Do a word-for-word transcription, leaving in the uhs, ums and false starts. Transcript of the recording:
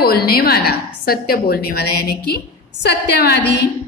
बोलने वाला, सत्य बोलने वाला यानी कि सत्यवादी।